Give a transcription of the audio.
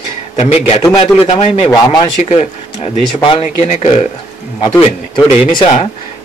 දැන් මේ ගැටුම ඇතුලේ තමයි මේ වාමාංශික දේශපාලනය කියන එක මතුවෙන්නේ. එතකොට ඒ නිසා.